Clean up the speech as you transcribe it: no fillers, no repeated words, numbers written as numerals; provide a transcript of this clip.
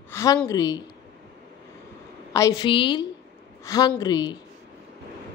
Hungry. I feel hungry.